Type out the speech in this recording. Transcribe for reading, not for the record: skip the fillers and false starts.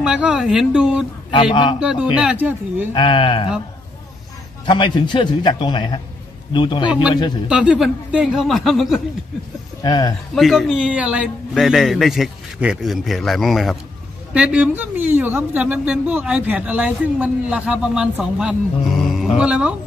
มาก็เห็นดูไอ้มันก็ดูน่าเชื่อถือ ครับ ทำไมถึงเชื่อถือจากตรงไหนฮะ ดูตรงไหนที่ว่าเชื่อถือ ตอนที่มันเด้งเข้ามามันก็มีอะไร ได้เช็คเพจอื่นเพจอะไรบ้างไหมครับ เพจอื่นก็มีอยู่ครับแต่มันเป็นพวก iPad อะไรซึ่งมันราคาประมาณ 2,000 ผมก็เลยว่า